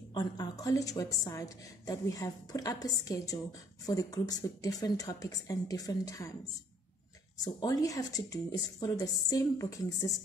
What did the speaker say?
On our college website that we have put up a schedule for the groups with different topics and different times. So all you have to do is follow the same booking system.